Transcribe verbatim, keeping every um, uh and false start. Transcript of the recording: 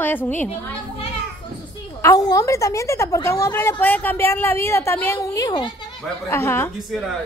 Es un hijo. Una mujer son sus hijos. A un hombre también, teta, porque a un hombre le puede cambiar la vida también un hijo. Vaya, por ejemplo, Ajá. yo quisiera.